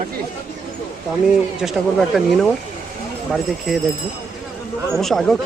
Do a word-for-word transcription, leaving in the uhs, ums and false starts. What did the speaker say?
তো আমি চেষ্টা করবো একটা নিয়ে নেওয়ার, বাড়িতে খেয়ে দেখবো। অবশ্য আগেও।